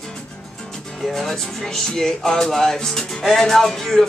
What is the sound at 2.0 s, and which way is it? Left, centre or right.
Music, centre.